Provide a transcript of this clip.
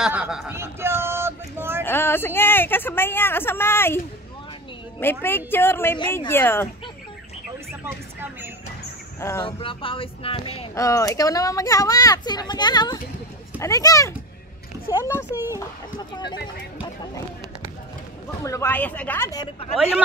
Video, good morning. Oh, sige, kasabay ya, kasabay. May picture, may video. Pawis na pawis kami. Oh. Sobra pawis namin. Oh, ikaw naman maghawak. Sino maghahawak? Ano ka? Si ano, si ano pangalan niya? Bata na yan. Mulumayas agad. Eri pa kami. Oy,